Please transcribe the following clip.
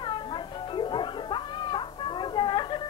Bak, bak, bak.